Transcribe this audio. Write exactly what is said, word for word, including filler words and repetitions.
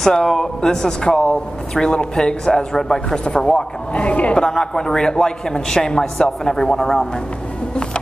So this is called Three Little Pigs, as read by Christopher Walken. Okay. But I'm not going to read it like him and shame myself and everyone around me.